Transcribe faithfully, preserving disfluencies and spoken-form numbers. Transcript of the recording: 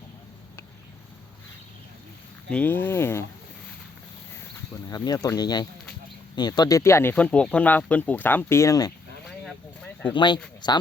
นี่ เพิ่นนะครับเนี่ยต้นใหญ่ๆ นี่ต้นเตี้ยๆนี่เพิ่นปลูกเพิ่นมาเพิ่นปลูกสามปีนึงนี่ ปลูกไม้ครับปลูกไม้ ปลูกไม้สาม